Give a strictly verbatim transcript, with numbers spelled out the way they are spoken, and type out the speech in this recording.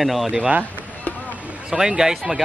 Ano, di ba? So ngayon guys, mag